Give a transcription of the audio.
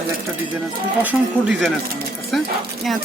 একটা ডিজাইন আছে, অসংখ্য ডিজাইন আছে আমার কাছে।